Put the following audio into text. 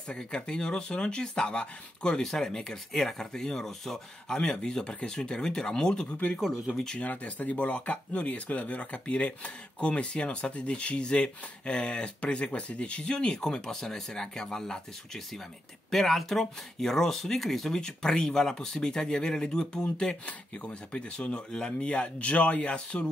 Che il cartellino rosso non ci stava, quello di Saelemaekers era cartellino rosso a mio avviso perché il suo intervento era molto più pericoloso vicino alla testa di Boloca. Non riesco davvero a capire come siano state prese queste decisioni e come possano essere anche avallate successivamente. Peraltro il rosso di Krstovic priva la possibilità di avere le due punte, che come sapete sono la mia gioia assoluta.